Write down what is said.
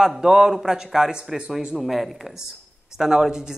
Adoro praticar expressões numéricas. Está na hora de